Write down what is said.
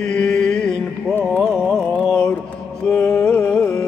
Παρθένο.